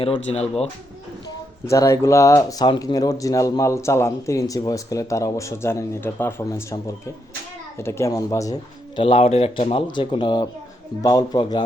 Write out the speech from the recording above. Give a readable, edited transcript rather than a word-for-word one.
এর original box. যারা এগুলা সাউন্ড কিংয়ের অরিজিনাল মাল চালান 3 ইঞ্চি ভয়েস কলে, তারা অবশ্য জানেন এটার পারফরমেন্স সম্পর্কে, এটা কেমন বাজে। এটা লাউডের একটা মাল, যে কোনো বাউল প্রোগ্রাম।